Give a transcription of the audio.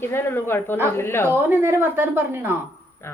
ഇരിക്കുന്നതിനൊന്നും കുഴപ്പമൊന്നുമില്ലല്ലോ. തോനെ നേരം വർത്താനം പറഞ്ഞോ?